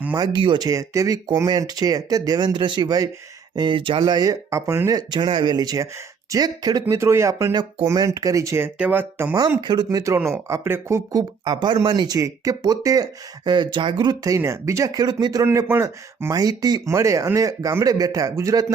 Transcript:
માગ્યો છે તેવી કોમેન્ટ છે તે દેવેન્દ્રસિંહભાઈ ઝાલાએ આપણને જણાવેલી છે. જે ખેડૂત મિત્રોએ આપણને કોમેન્ટ કરી છે તેવા તમામ ખેડૂત મિત્રોનો આપણે ખૂબ ખૂબ આભાર માની છીએ કે પોતે જાગૃત થઈને બીજા ખેડૂત મિત્રોને પણ માહિતી મળે અને ગામડે બેઠા ગુજરાતના.